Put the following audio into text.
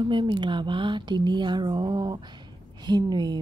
ပဲမင်္ဂလာပါ။ဒီနေ့ကတော့ဟင်းတွေ